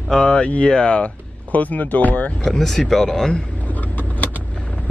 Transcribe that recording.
Yeah. Closing the door, putting the seatbelt on.